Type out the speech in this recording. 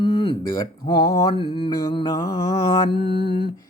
เดือดฮ้อนเนืองนาน